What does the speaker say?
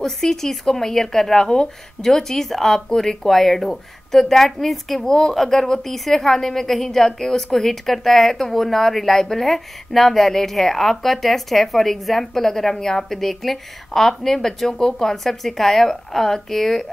उसी चीज़ को मेज़र कर रहा हो जो चीज़ आपको रिक्वायर्ड हो। तो that means कि वो अगर वो तीसरे खाने में कहीं जाके उसको हिट करता है तो वो ना रिलायबल है ना वैलिड है। आपका टेस्ट है, फॉर एग्जांपल अगर हम यहाँ पे देख लें, आपने बच्चों को कॉन्सेप्ट सिखाया कि।